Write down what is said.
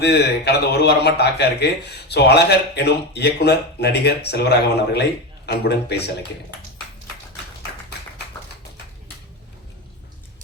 கடந்த ஒரு வாரமா டாக்கா இருக்கு. ஸோ அழகர் எனும் இயக்குனர் நடிகர் செல்வராகவன் அவர்களை அன்புடன் பேச அழைக்கிறேன்.